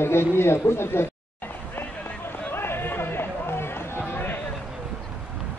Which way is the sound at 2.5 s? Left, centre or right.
Left.